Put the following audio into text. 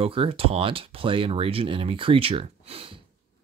Taunt, play and rage an enemy creature.